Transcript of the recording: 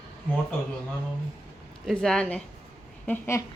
મોટો છો, નાનો નહીં. જાને.